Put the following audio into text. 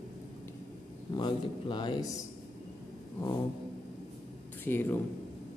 Multiplies of 3 room.